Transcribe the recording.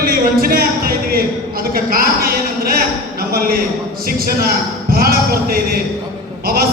ವಂಚನೆ ಆಗ್ತಾ ಇದೀವಿ. ಅದಕ್ಕೆ ಕಾರಣ ಏನಂದ್ರೆ ನಮ್ಮಲ್ಲಿ ಶಿಕ್ಷಣ ಬಹಳ ಕೊರತೆ ಇದೆ. ಬಾಬಾ.